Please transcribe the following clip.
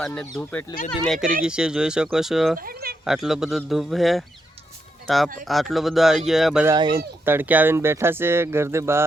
અને ધૂપ એટલી બધી નીકળી ગઈ છે, જોઈ શકો છો. આટલો બધો ધૂપ છે, તાપ આટલો બધો આવી ગયો. બધા અહીં તડકે આવીને બેઠા છે ઘરની બહાર.